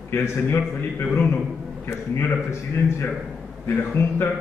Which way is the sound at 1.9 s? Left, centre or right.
Left.